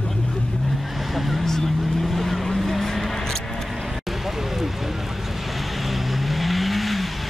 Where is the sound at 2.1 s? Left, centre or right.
Centre.